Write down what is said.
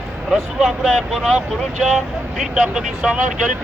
Resulullah buraya konağı kurunca bir takım insanlar gelip.